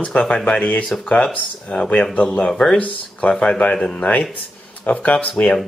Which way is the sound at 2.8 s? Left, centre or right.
Left.